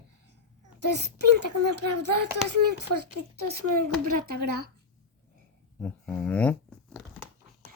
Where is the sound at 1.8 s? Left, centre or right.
Right.